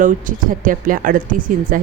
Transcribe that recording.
ब्लाऊजची छाती आपल्या 38 इंच आहे.